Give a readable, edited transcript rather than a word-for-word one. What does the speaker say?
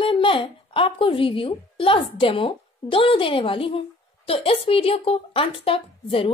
में मैं आपको review plus demo दोनों देने वाली हूँ, तो इस वीडियो को अंत तक जरूर।